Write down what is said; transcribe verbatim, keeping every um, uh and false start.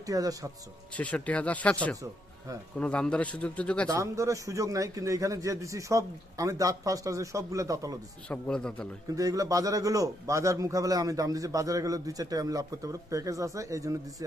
হাজার সাতশো। ছেষট্টি হাজার সাতশো। সাতশো, হ্যাঁ। কোনো দাম দরের সুযোগ টুযোগ আছে? দাম দরের সুযোগ নাই, কিন্তু এখানে যে দিছি সব আমি দাঁত ফার্স্ট আছে, সবগুলো দাঁতালো দিছি। সবগুলো দাঁতালো। কিন্তু এগুলো বাজারে গেলো, বাজার মোকাবেলায় আমি দাম দিচ্ছি, বাজারে গেলে দুই চার টাকা আমি লাভ করতে পারবো। প্যাকেজ আছে, এই জন্য দিছি।